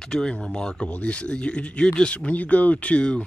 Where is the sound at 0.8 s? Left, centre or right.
Left.